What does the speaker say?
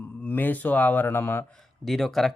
మేసో ఆవరణమా? దీని కరెక్ట్.